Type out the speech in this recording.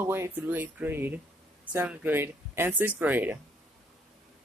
The way through eighth grade, seventh grade, and sixth grade.